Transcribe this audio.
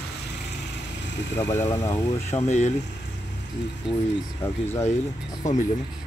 Fui trabalhar lá na rua, chamei ele e fui avisar ele, a família, né?